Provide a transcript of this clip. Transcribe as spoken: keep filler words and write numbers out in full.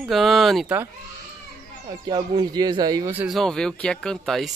Engane, tá? Aqui alguns dias aí vocês vão ver o que é cantar.